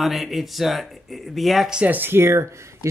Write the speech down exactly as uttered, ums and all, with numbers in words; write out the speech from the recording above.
On it. It's uh, the access here is.